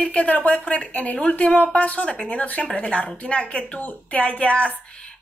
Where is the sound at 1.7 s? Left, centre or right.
Left.